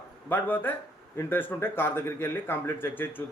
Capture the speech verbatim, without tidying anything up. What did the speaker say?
But పోతే interest ఉంటే car దగ్గరికి వెళ్ళి కంప్లీట్ చెక్ చేసి.